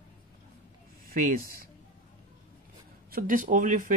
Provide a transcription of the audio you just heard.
phase. So this ovule